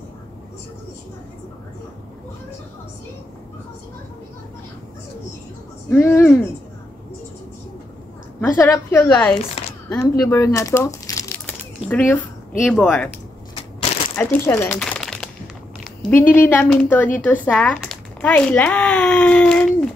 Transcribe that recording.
Mmm. Masarap siya, guys. Anong flavor nga to? Grape flavor. Ito siya, guys. Binili namin to dito sa Thailand.